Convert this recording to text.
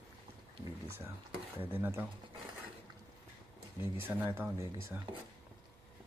Gigisa. Pwede na to. Gigisa na ito, gigisa.